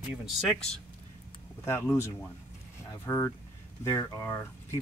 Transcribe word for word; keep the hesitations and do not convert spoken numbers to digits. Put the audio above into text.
even six, without losing one. I've heard there are people.